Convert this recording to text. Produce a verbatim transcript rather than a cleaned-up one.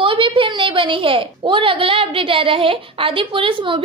कोई भी फिल्म नहीं बनी है। और अगला अपडेट आ रहा है आदि पुरुष मूवी।